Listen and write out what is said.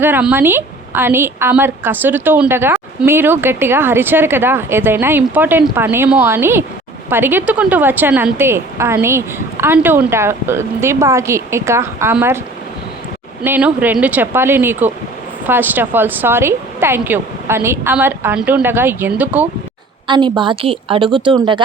రమ్మని అని అమర్ కసురుతూ ఉండగా, మీరు గట్టిగా అరిచారు కదా, ఏదైనా ఇంపార్టెంట్ పనేమో అని పరిగెత్తుకుంటూ వచ్చానంతే అని అంటూ ఉంటుంది బాగి. ఇక అమర్, నేను రెండు చెప్పాలి నీకు, first of all sorry, thank you అని అమర్ అంటుండగా, ఎందుకు అని బాగి అడుగుతూ ఉండగా.